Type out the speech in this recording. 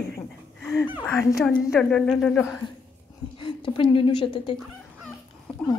Ah là là là là là là. T'as pris une nounouche à ta tête.